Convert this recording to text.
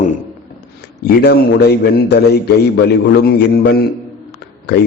இடம் உடை வெண்தலை கை பலிகொளும் இன்பன். கை.